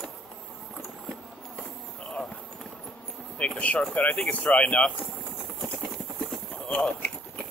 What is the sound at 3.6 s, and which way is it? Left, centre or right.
Speech, left.